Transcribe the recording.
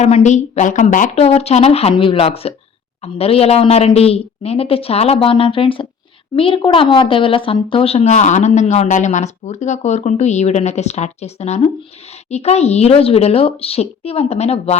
అండి. Welcome back to our channel Hanvi vlogs. అందరూ ఎలా ఉన్నారండి? నేనైతే చాలా బాగున్నాను ఫ్రెండ్స్. మీరు కూడా అమ్మవారి దయవల్ల సంతోషంగా ఆనందంగా ఉండాలి మనస్ఫూర్తిగా కోరుకుంటూ ఈ వీడియోని అయితే స్టార్ట్ చేస్తున్నాను. ఇక ఈరోజు వీడియోలో శక్తివంతమైన